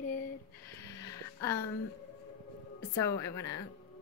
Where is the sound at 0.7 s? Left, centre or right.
Centre.